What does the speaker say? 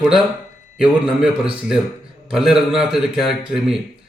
కూడా ఎవరు నమ్మే పరిస్థితి లేరు. పల్లె రఘునాథ్ రెడ్డి క్యారెక్టర్ ఏమి?